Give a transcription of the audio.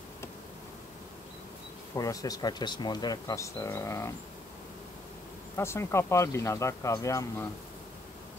Folosesc acest model ca să încap albina. Dacă aveam